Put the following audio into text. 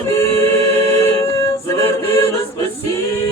Зверни на спасіння.